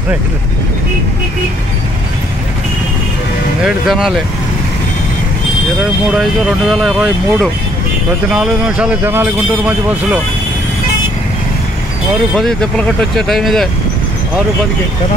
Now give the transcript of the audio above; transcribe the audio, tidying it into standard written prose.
నేడు తెనాలి 23/5/2023. ప్రతి 4 నిమిషాలు తెనాలి గుంటూరు మధ్య బస్సులు. 6:10 తిప్పలకట్టు వచ్చే టైం ఇదే. 6:10కి తెనాలి.